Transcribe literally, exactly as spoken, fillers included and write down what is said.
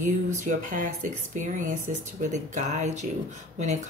Use your past experiences to really guide you when it